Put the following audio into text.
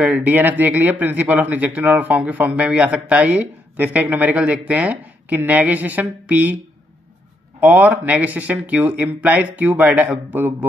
DNF देख लिया, principle of negation और फॉर्म के फॉर्म में भी आ सकता है ये। तो इसका एक न्यूमेरिकल देखते हैं कि नेगेशन पी और negation Q implies Q by.